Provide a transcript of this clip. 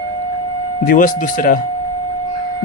दिवस दुसरा.